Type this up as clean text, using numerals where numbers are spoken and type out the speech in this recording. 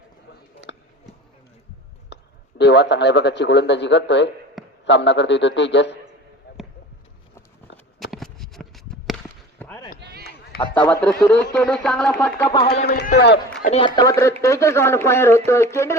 देवा चांगल्या प्रकारची गोलंदाजी करतोय, सामना करतोय तो तेजस. आता मात्र सुरेश चेंडू चांगला फटका पाहायला मिळतोय आणि आता मात्र तेजस ऑन फायर होतोय. चेंडू.